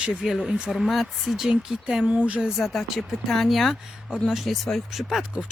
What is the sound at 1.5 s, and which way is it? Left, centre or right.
Speech, centre.